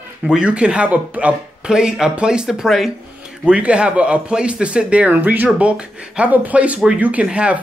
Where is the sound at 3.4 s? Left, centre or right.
Centre.